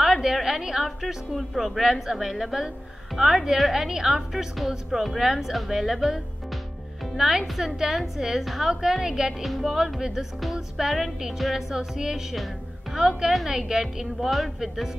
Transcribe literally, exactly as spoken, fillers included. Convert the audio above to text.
Are there any after-school programs available? Are there any after-school programs available? Ninth sentence is, how can I get involved with the school's Parent-Teacher Association? How can I get involved with the